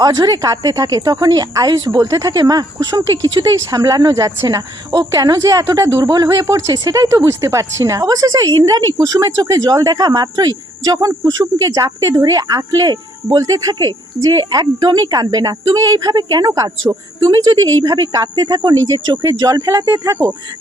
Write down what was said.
অঝরে কাঁদতে থাকে। তখনই আয়ুষ বলতে থাকে, মা, কুসুমকে কিছুতেই সামলানো যাচ্ছে না, ও কেন যে এতটা দুর্বল হয়ে পড়ছে সেটাই তো বুঝতে পারছি না। অবশেষে ইন্দ্রাণী কুসুমের চোখে জল দেখা মাত্রই যখন কুসুমকে জাপটে ধরে আঁকলে বলতে থাকে যে একদমই কাঁদবে না, তুমি এইভাবে কেন কাঁদছো? তুমি যদি এইভাবে কাঁদতে থাকো, নিজের চোখে জল ফেলাতে থাকো,